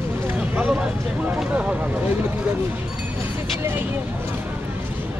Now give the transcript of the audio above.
এগুলো কি?